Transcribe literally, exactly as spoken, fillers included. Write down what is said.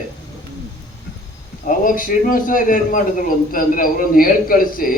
ಅವಾಗ ಶ್ರೀನಿವಾಸ ಏನು ಮಾಡಿದ್ರು ಅಂತಂದ್ರೆ, ಅವರನ್ನು ಹೇಳಿ ಕಳಿಸಿ.